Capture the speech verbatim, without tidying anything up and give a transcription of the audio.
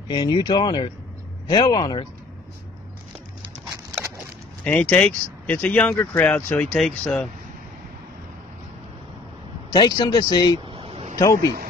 In Utah on Earth, Hell on Earth. And he takes, it's a younger crowd, so he takes, uh, takes them to see Toby.